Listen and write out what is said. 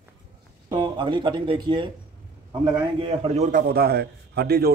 तो अगली कटिंग देखिए, हम लगाएंगे हड़जोड़ का पौधा है, हड्डी जोड़।